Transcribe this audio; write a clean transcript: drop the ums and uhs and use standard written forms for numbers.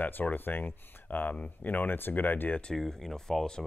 That sort of thing. And it's a good idea to follow some